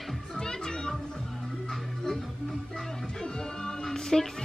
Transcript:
6.